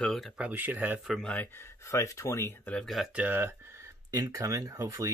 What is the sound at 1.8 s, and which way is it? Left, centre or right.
Speech, left.